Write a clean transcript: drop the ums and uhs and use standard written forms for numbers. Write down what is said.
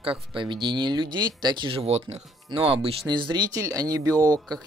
Как в поведении людей, так и животных. Но обычный зритель, а не биолог, как